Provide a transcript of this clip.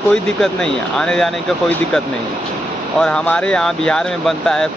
कोई दिक्कत नहीं है, आने जाने का कोई दिक्कत नहीं है। और हमारे यहाँ बिहार में बनता है।